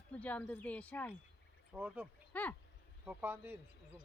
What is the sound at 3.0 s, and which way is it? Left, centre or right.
Speech, centre.